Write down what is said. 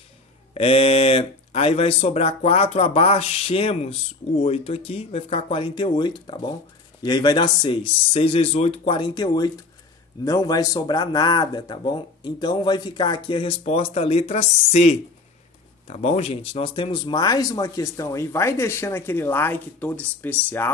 Aí vai sobrar 4, abaixemos o 8 aqui, vai ficar 48, tá bom? E aí vai dar 6. 6 vezes 8, 48. Não vai sobrar nada, tá bom? Então vai ficar aqui a resposta letra C. Tá bom, gente? Nós temos mais uma questão aí. Vai deixando aquele like todo especial.